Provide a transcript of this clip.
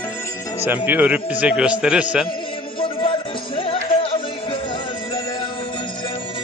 Sen bir örüp bize gösterirsen.